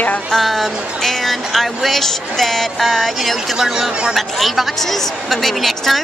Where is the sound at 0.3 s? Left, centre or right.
Centre.